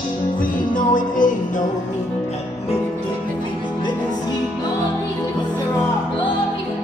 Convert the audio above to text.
Queen, no, it ain't no need admit defeat. Let me see. No reason. But there are. No reason.